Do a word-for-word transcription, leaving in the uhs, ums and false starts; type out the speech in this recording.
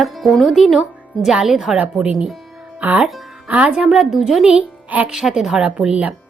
কোনোদিনও জালে ধরা পড়িনি, আর আজ আমরা দুজনেই একসাথে ধরা পড়লাম।